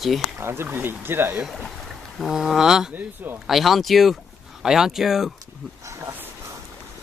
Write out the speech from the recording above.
Han typ ligger där ju. Nu så. I hunt you. I hunt you.